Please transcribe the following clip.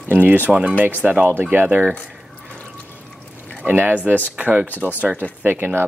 And you just want to mix that all together. And as this cooks, it'll start to thicken up.